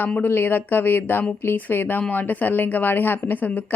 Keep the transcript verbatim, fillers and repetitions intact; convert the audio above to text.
తమ్ముడు లేదక్క వేద్దాము ప్లీజ్ వేద్దాము అంటే సర్లే ఇంకా వాడి హ్యాపీనెస్ ఎందుకు.